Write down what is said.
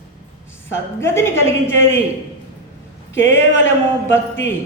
సద్గతిని కలిగించేది కేవలము భక్తి.